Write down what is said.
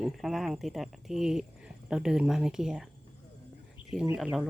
ข้างล่างที่เราเดินมาเมื่อกี้อะ ที่เรา